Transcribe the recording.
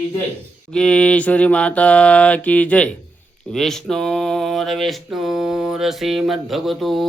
जय. योगेश्वरी माता की जय. विष्णोर विष्णोर श्रीमद्भगवतो.